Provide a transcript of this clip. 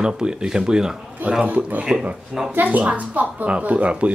Now put, you can put in. I can't put. Just transport purpose. Put.